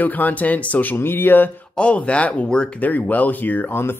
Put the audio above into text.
Content, social media, all of that will work very well here on the